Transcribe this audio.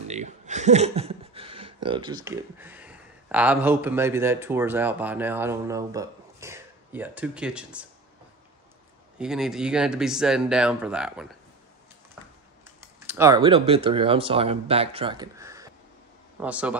New. No, just kidding. I'm hoping maybe that tour's out by now. I don't know, but yeah, two kitchens. You're gonna have to be sitting down for that one. All right, we done been through here. I'm sorry, I'm backtracking. Also,